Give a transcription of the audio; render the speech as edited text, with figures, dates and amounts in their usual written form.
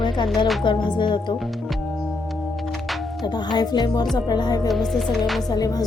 कांदा लवकर भाजला जातो. आता हाय फ्लेमवरच आपल्याला हा व्यवस्थित सगळे मसाले भाजून.